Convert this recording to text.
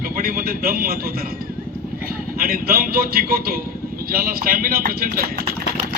कबड्डीमध्ये दम महत्वाचा राहतो आणि दम जो टिकवतो, ज्याला स्टॅमिना प्रचंड आहे.